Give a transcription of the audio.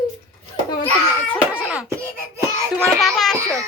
শোনো শোনো, তোমার বাবা আসো।